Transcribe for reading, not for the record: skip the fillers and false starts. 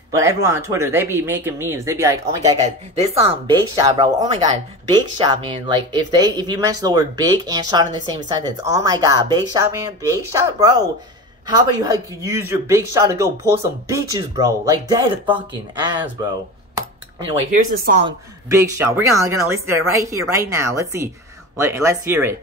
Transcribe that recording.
But everyone on Twitter, they be making memes. They be like, oh my god, guys, this song, Big Shot, bro. Oh my god, Big Shot, man. Like, if you mention the word big and shot in the same sentence, oh my god, Big Shot, man, Big Shot, bro. How about you like use your big shot to go pull some bitches, bro? Like, dead fucking ass, bro. Anyway, here's the song, Big Shot. We're gonna listen to it right here, right now. Let's see. Let's hear it.